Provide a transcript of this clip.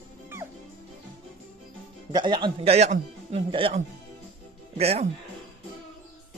Gayakan, gayakan, gayakan. Gayakan.